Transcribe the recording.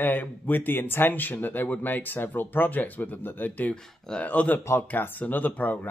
with the intention that they would make several projects with them, that they'd do other podcasts and other programs.